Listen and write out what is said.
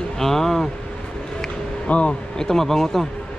Ah. Oh, ito mabango to.